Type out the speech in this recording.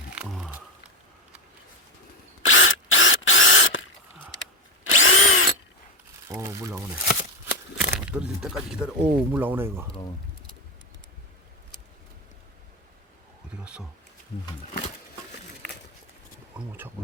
물 나오네. 떨어질 때까지 기다려. 오, 물 나오네 이거. 어디 갔어? 못 찾고.